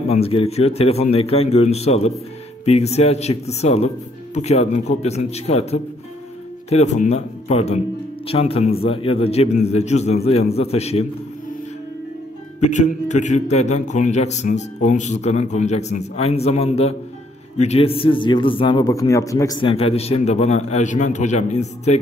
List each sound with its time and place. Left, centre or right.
0.1 s a man's voice: left
12.5 s a man's voice: left